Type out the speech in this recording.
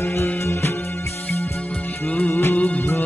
শুভ্র।